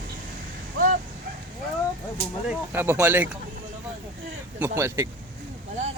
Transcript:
Ay, bumalik. Ah, bumalik. Bumalik. Wala.